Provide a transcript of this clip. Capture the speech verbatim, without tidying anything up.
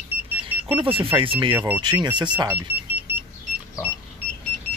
Quando você faz meia voltinha, você sabe. Ó.